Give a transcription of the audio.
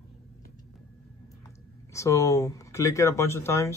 So click it a bunch of times.